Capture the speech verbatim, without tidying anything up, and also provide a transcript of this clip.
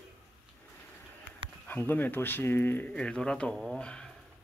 황금의 도시 엘도라도.